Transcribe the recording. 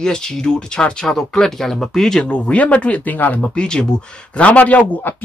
PSG တို့တခြားတခြားသော club တွေကလည်းမပေးချင်လို့ Real Madrid အသင်းကလည်းမပေးချင်ဘူး။ကစားသမားတယောက်ကိုအ